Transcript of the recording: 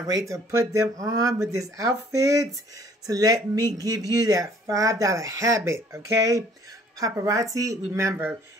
Ready to put them on with this outfit. So let me give you that $5 habit, okay? Paparazzi, remember,